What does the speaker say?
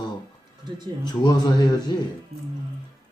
그렇지. 좋아서 해야지.